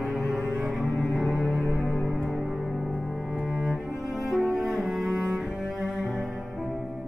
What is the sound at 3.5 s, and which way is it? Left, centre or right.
Cello, centre.